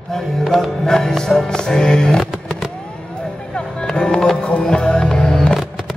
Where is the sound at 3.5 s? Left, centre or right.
Centre.